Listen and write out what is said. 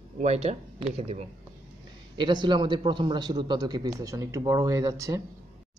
ওয়াইটা লিখে দেব। এটা ছিল আমাদের প্রথম রাশির উৎপাদকের বিশ্লেষণ। একটু বড় হয়ে যাচ্ছে।